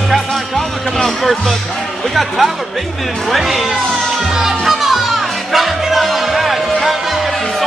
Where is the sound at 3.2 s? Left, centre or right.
Centre.